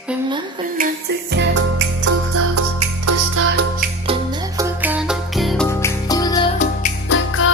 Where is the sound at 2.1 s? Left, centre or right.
Right.